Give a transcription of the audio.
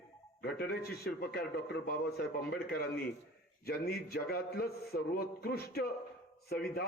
घटनेचे शिल्पकार डॉक्टर बाबासाहेब आंबेडकरांनी, ज्यांनी जगातलं सर्वोत्कृष्ट संविधान.